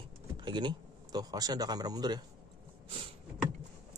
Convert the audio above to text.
Kayak gini. Tuh, harusnya ada kamera mundur ya.